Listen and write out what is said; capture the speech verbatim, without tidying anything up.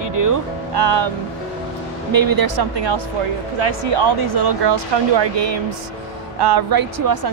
You do, um, maybe there's something else for you. 'Cause I see all these little girls come to our games, uh, write to us on